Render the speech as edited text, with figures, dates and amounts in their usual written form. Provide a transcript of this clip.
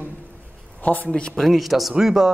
Hoffentlich bringe ich das rüber.